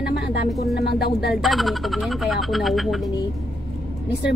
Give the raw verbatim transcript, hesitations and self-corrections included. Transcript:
Naman, ang dami ko na namang daw daldal, ganito ganyan, kaya ako nahuhuli ni Mister.